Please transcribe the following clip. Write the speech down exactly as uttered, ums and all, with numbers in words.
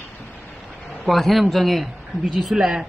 ꯀ꯭ꯋꯥꯀꯩꯊꯦꯜ ꯑꯃꯨꯛ ꯆꯪꯉꯦ, ꯕꯤꯖꯤꯁꯨ ꯂꯥꯛꯑꯦ꯫